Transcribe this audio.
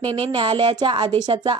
घटनेने न्यायालयाच्या आदेशाचा.